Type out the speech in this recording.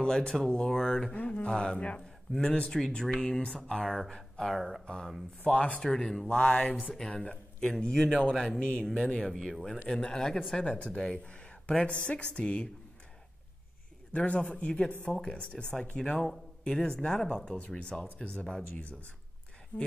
Led to the Lord. Ministry dreams are fostered in lives, and you know what I mean, many of you. And I could say that today. But at 60, you get focused. It's like, you know, it is not about those results. It is about Jesus.